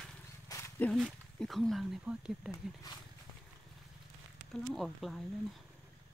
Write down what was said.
เดี๋ยวนี้อยู่ข้างล่างนี่พอเก็บได้อยู่นี่ กำลังออกหลายเลยนี่